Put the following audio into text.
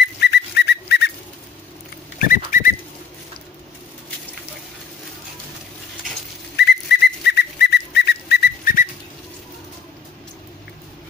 (no speech)